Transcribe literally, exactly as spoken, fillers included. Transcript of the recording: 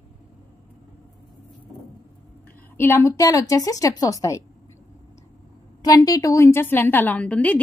ఇలా ముత్యాలు వచ్చేసి స్టెప్స్ వస్తాయి. Twenty two inches length అలా ఉంటుంది.